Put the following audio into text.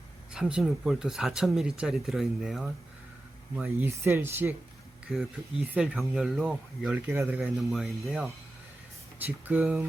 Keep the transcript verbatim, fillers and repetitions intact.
삼십육 볼트 사천 밀리미터짜리 들어있네요. 뭐 이 셀씩 그 이 셀 병렬로 열 개가 들어가 있는 모양인데요. 지금.